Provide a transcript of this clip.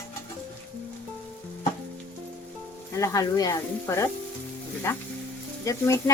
याला हलवूया अजून परत एकदा. त्याच्यात मीठ नाही.